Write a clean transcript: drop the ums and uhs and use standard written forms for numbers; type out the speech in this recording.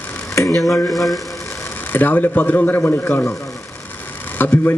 ഞങ്ങൾ രാവിലെ 11:30 മണിക്കാണ് അഭിമന്യു.